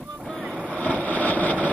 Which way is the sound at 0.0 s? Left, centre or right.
Centre.